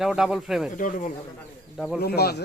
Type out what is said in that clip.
এটাও ডাবল ফ্রেমের। এটাও ডবল। ডাবল। লম্বা আছে।